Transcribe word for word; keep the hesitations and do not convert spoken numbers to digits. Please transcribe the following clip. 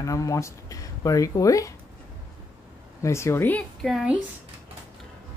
Monster. Very good. Nice guys.